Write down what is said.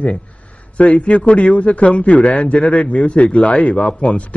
So if you could use a computer and generate music live up on stage,